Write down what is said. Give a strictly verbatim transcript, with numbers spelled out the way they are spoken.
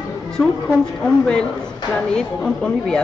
Zukunft, Umwelt, Planet und Universum.